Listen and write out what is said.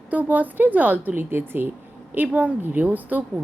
বস্ত্রে জল তুলিতেছে এবং গৃহস্থ।